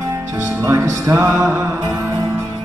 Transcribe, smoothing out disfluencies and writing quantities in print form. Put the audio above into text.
Just like a star.